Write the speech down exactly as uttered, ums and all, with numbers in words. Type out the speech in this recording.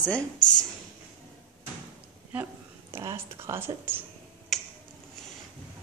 Yep, that's the closet.